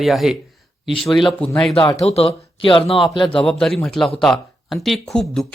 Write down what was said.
आहे. ईश्वरीला पुन्हा एकदा आठवतं की अर्णव आपल्या जबाबदारी म्हटला होता आणि ती खूप दुःखी.